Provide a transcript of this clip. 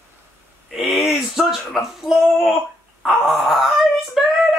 He's touching the floor. Ah, he's made